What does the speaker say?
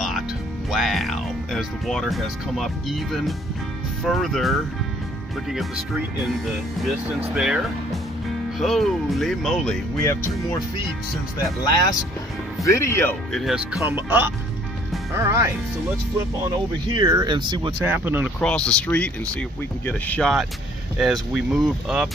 Wow, as the water has come up even further, looking at the street in the distance there. Holy moly, we have 2 more feet since that last video. It has come up. All right, so let's flip on over here and see what's happening across the street and see if we can get a shot as we move up.